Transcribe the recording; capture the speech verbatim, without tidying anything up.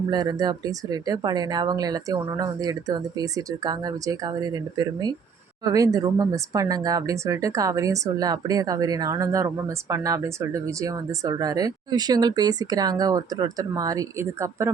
ரூமில் இருந்து அப்படின்னு சொல்லிட்டு பழைய ஞாபகங்கள் எல்லாத்தையும் ஒன்று ஒன்றா வந்து எடுத்து வந்து பேசிகிட்டு இருக்காங்க விஜய் காவேரி ரெண்டு பேருமே. ரொம்பவே இந்த ரூமை மிஸ் பண்ணங்க அப்படின்னு சொல்லிட்டு காவேரியும் சொல்ல, அப்படியே காவேரி நானும் தான் ரொம்ப மிஸ் பண்ணேன் அப்படின்னு சொல்லிட்டு விஜயும் வந்து சொல்கிறாரு. விஷயங்கள் பேசிக்கிறாங்க ஒருத்தர் ஒருத்தர் மாறி. இதுக்கப்புறம்.